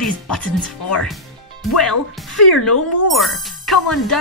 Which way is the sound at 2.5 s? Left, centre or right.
Left.